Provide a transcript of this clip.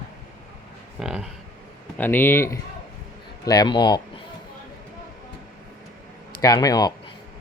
อันนี้ แหลมออก กลางไม่ออก